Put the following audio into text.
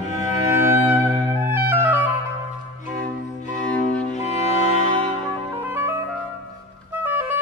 (no speech)